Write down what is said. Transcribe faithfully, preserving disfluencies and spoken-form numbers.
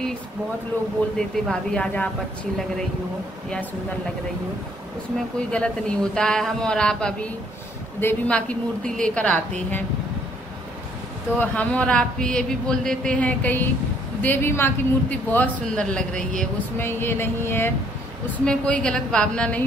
बहुत लोग बोल देते भाभी आज आप अच्छी लग रही हो या सुंदर लग रही हो, उसमें कोई गलत नहीं होता है। हम और आप अभी देवी माँ की मूर्ति लेकर आते हैं तो हम और आप भी ये भी बोल देते हैं कहीं देवी माँ की मूर्ति बहुत सुंदर लग रही है, उसमें ये नहीं है, उसमें कोई गलत भावना नहीं।